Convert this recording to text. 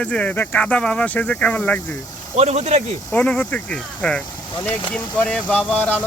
যে এটা কাদা বাবা সেজে কেমন লাগছে? অনুভূতিটা কি? অনুভূতি কি? হ্যাঁ, অনেকদিন পরে বাবার।